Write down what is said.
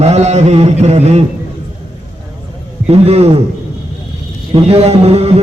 நாளாக இருக்கிறது. இன்று இந்தியா முழுவதும்.